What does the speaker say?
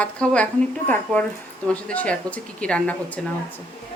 ভাত খাবো এখন একটু, তারপর তোমার সাথে শেয়ার করছি কী কী রান্না হচ্ছে না হচ্ছে।